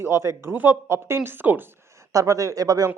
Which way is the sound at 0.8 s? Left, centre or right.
Right.